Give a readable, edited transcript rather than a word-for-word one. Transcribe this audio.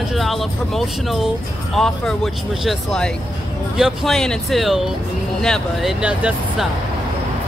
$100 promotional offer, which was just like, you're playing until never. It doesn't stop.